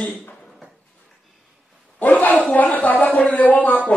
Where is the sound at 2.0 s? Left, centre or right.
Left.